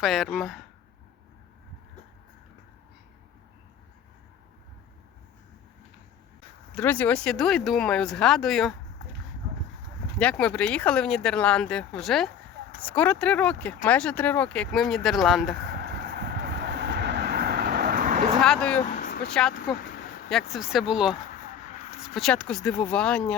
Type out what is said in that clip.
Ферма. Друзі, ось іду і думаю, згадую, як ми приїхали в Нідерланди. Вже скоро 3 роки, майже 3 роки, як ми в Нідерландах. І згадую спочатку, як це все було. Спочатку здивування.